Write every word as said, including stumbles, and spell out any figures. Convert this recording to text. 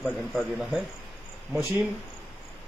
घंटा देना है। मशीन।